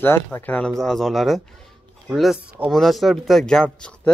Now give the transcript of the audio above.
Va kanalimiz a'zolari. Xullas, obunachilar, bitta gap chiqdi.